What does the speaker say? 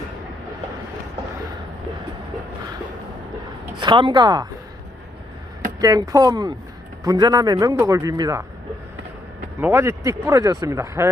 삼가 깽폼 분전함의 명복을 빕니다. 모가지 띡 부러졌습니다.